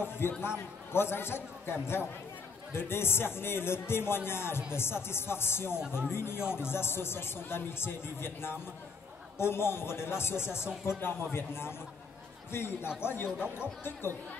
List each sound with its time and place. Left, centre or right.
0.2 s speech: left